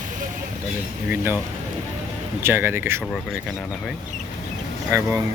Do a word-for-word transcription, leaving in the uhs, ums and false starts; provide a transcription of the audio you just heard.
তাদের বিভিন্ন জায়গা থেকে সরবরাহ করে এখানে আনা হয় এবং।